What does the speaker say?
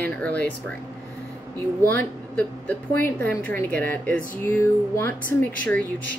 early spring. You want, the point that I'm trying to get at is you want to make sure you